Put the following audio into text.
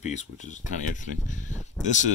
Piece, which is kind of interesting. This